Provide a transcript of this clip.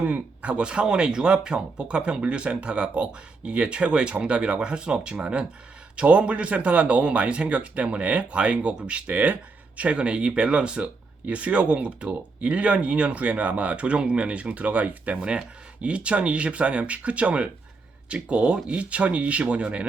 하고 상온의 융합형, 복합형 물류센터가 꼭 이게 최고의 정답이라고 할 수는 없지만은 저온 물류센터가 너무 많이 생겼기 때문에 과잉 공급 시대에 최근에 이 밸런스, 이 수요 공급도 1년, 2년 후에는 아마 조정 국면에 지금 들어가 있기 때문에 2024년 피크점을 찍고 2025년에는